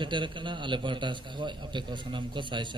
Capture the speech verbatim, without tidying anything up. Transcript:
ᱥᱮᱴᱮᱨ ᱟᱠᱟᱱᱟ ᱟᱞᱮ ᱯᱟᱦᱴᱟ ᱠᱷᱚᱡ ᱟᱯᱮ ᱠᱚ ᱥᱟᱱᱟᱢ ᱠᱚ ᱥᱟᱭ।